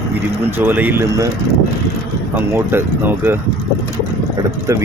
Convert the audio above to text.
ഇരുമ്പുംചോലയിൽ നിന്ന് അങ്ങോട്ട് നമുക്ക് അടുത്ത.